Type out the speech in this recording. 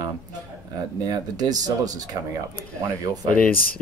Now, the Des Sellers is coming up, one of your favourites. It is.